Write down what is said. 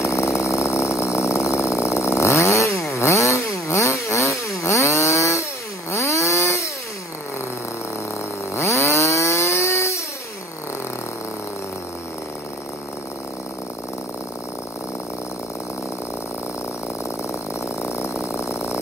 (no speech)